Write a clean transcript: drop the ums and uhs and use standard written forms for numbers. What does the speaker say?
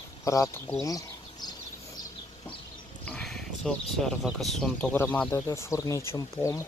Rat gum. Se observă că sunt o grămadă de furnici în pom.